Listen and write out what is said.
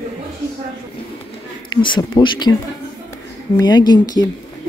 Сапожки мягенькие.